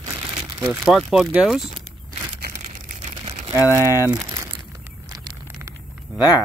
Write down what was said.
Where the spark plug goes. And then that.